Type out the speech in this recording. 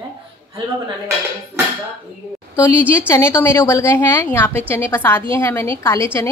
हलवा बनाने वाले हैं सूजी का। तो लीजिए चने तो मेरे उबल गए हैं, यहाँ पे चने पसा दिए हैं मैंने, काले चने।